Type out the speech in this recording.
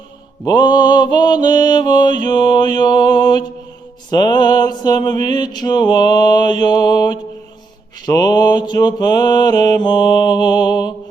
Бо вони воюють, серцем відчувають, що цю перемогу.